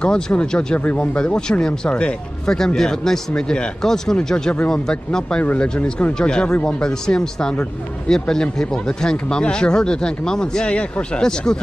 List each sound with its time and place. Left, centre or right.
0.0 s speech: left